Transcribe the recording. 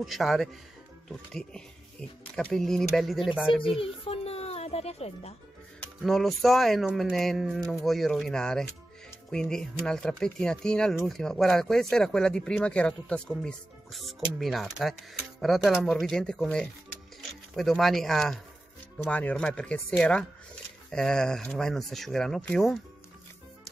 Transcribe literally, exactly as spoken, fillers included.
Pucciare tutti i capellini belli delle Barbie. Se usi il phon ad aria fredda? Non lo so e non me ne non voglio rovinare. Quindi un'altra pettinatina, l'ultima. Guarda, questa era quella di prima che era tutta scombi- scombinata, eh. Guardate l'ammorbidente come... Poi domani, ah, domani ormai perché è sera, eh, ormai non si asciugheranno più.